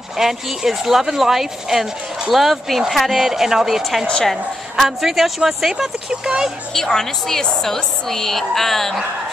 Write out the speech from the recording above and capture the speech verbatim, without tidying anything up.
And he is loving life and love being petted and all the attention. Um, is there anything else you want to say about the cute guy? He honestly is so sweet. Um,